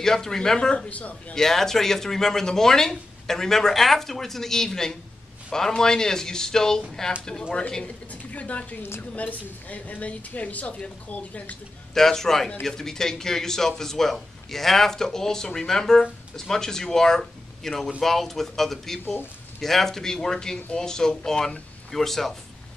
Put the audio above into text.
You have to remember. Help yourself, yeah. Yeah, that's right. You have to remember in the morning and remember afterwards in the evening. Bottom line is, you still have to be working. It's like if you're a doctor and you give medicine and then you take care of yourself. You have a cold, you can't just. That's right. You have to be taking care of yourself as well. You have to also remember, as much as you are, involved with other people, you have to be working also on yourself.